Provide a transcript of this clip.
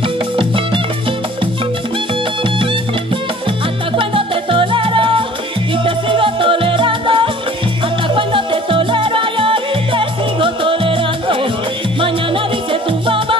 ¿Hasta cuándo te tolero y te sigo tolerando? ¿Hasta cuándo te tolero y te sigo tolerando? Mañana dice tu mamá.